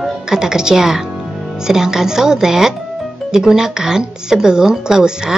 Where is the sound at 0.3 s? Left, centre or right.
Centre.